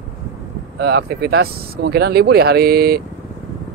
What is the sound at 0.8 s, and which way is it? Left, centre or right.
Speech, right.